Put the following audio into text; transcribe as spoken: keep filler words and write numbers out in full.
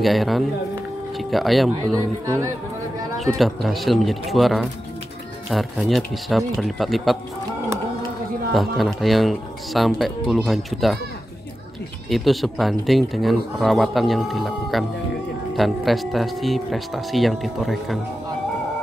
Gak heran jika ayam pelung itu sudah berhasil menjadi juara, harganya bisa berlipat-lipat, bahkan ada yang sampai puluhan juta. Itu sebanding dengan perawatan yang dilakukan dan prestasi-prestasi yang ditorehkan.